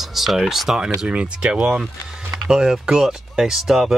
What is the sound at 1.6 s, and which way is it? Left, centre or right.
Speech, centre.